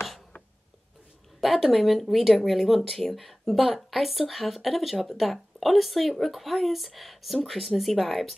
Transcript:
But at the moment, we don't really want to. But I still have another job that honestly requires some Christmassy vibes.